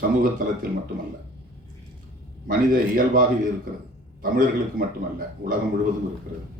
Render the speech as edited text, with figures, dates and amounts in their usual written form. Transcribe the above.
சமூக தளத்தில் மட்டுமல்ல, மனித இயல்பாக இது இருக்கிறது. தமிழர்களுக்கு மட்டுமல்ல, உலகம் முழுவதும் இருக்கிறது.